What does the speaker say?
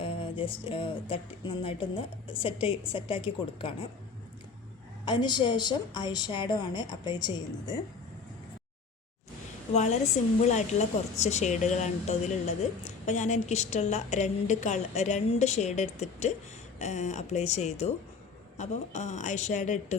Just തട്ടി നന്നായിട്ടൊന്ന് സെറ്റാക്കി കൊടുക്കുകയാണ്. അതിനുശേഷം I shadow ആണ് അപ്ലൈ ചെയ്യുന്നത്. വളരെ സിമ്പിളായിട്ടുള്ള കുറച്ച് ഷെയ്ഡുകളാണ് കേട്ടോ ഇതിലുള്ളത്. അപ്പോൾ ഞാൻ എനിക്കിഷ്ടമുള്ള രണ്ട് ഷെയ്ഡ് എടുത്തിട്ട് അപ്ലൈ ചെയ്തു. അപ്പം I shadow ഇട്ട്.